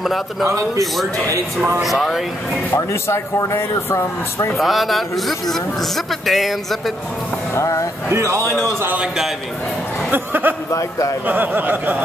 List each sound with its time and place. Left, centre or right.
0.0 s a man's voice: centre
0.5 s a man's voice: right
1.8 s a man's voice: centre
2.7 s speech: left
3.3 s speech: left
4.6 s a man's voice: centre
7.5 s speech: left
8.1 s a man's voice: right
10.1 s a sound: right
10.7 s a man's voice: left
11.2 s speech: right